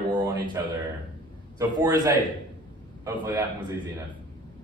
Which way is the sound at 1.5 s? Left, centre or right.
Centre.